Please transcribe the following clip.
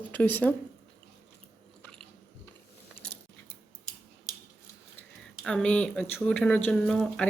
হয়েছে। আমি ছবি উঠানোর জন্য।